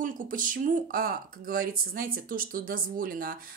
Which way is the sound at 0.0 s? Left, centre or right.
Right.